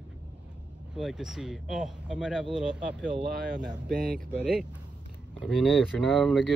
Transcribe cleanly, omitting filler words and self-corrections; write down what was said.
We like to see. Oh, I might have a little uphill lie on that bank, but hey. I mean, hey, if you're not having a good